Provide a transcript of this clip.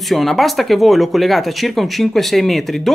Funziona, basta che voi lo collegate a circa un 5-6 metri.